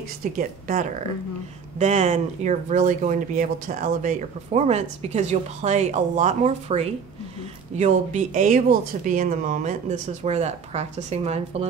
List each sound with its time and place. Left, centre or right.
0.2 s speech: right